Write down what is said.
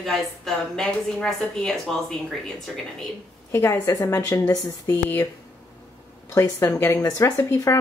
You guys the magazine recipe as well as the ingredients you're gonna need. Hey guys, as I mentioned, this is the place that I'm getting this recipe from.